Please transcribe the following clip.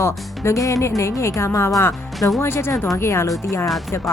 လွန်ခဲ့တဲ့နှစ်အနည်းငယ်ကမှပါလုံးဝရပ်တန့်သွားခဲ့ရလို့သိရတာဖြစ်ပါ။